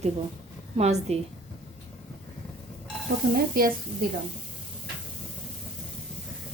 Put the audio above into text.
দেব মাছ দিয়ে। প্রথমে পেঁয়াজ দিলাম।